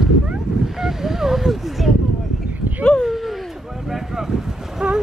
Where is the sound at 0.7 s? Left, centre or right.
Centre.